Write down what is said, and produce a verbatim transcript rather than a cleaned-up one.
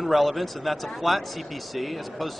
Relevance, and that's a flat C P C as opposed